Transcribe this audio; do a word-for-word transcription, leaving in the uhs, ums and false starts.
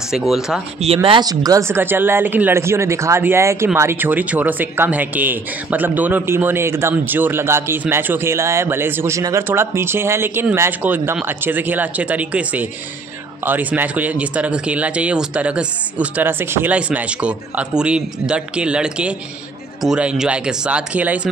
से गोल था। ये मैच गर्ल्स का चल रहा है, लेकिन लड़कियों ने दिखा दिया है कि मारी छोरी छोरों से कम है के मतलब दोनों टीमों ने एकदम जोर लगा के इस मैच को खेला है। भले से कुशीनगर थोड़ा पीछे है, लेकिन मैच को एकदम अच्छे से खेला, अच्छे तरीके से। और इस मैच को जिस तरह से खेलना चाहिए उस तरह का उस तरह से खेला इस मैच को, और पूरी डट के लड़ के पूरा एंजॉय के साथ खेला इस।